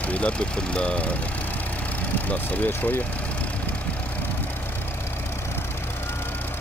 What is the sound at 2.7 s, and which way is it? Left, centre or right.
Speech, left.